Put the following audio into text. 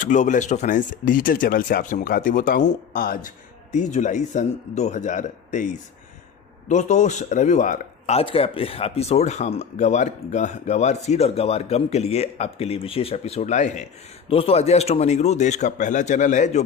Global astro finance digital channel से आपसे मुखातिब होता हूं। आज 30 जुलाई सन 2023 दोस्तों रविवार। आज का एपिसोड हम गवार सीड और गवार गम के लिए आपके लिए विशेष एपिसोड लाए हैं। दोस्तों अजय एस्ट्रो मनी गुरु देश का पहला चैनल है जो